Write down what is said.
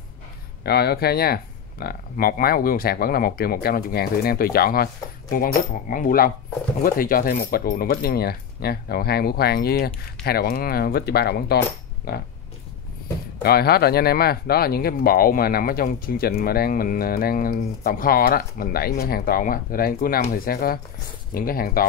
Rồi ok nha. Đó, một máy một pin một sạc vẫn là 1.150.000, thì anh em tùy chọn thôi, mua bán vít hoặc bán bu lông. Bán vít thì cho thêm một bịch đầu vít như vậy nè nha, rồi hai mũi khoan với hai đầu bắn vít với ba đầu bắn tôn. Đó. Rồi hết rồi nha anh em ha. Đó là những cái bộ mà nằm ở trong chương trình mà mình đang tồn kho đó, mình đẩy những hàng tồn á. Từ đây cuối năm thì sẽ có những cái hàng tồn.